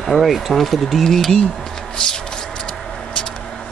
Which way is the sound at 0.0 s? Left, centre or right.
Centre.